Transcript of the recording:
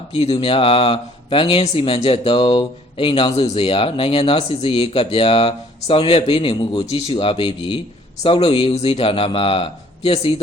ပြည်သူများအား ပန်းခင်းစီမံချက်3 အိမ်ထောင်စုဇယား နိုင်ငံသားစိစစ်ရေးကတ်ပြား ဆောင်ရွက်ပေးနေမှုကို ကြည့်ရှုအားပေးပြီး ဆောက်လုပ်ရေးဦးစီးဌာနမှ ပျက်စီး